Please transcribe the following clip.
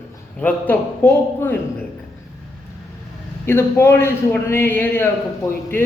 இரத்த போக்கும் இருந்திருக்கு. இது போலீஸ் உடனே ஏரியாவுக்கு போயிட்டு.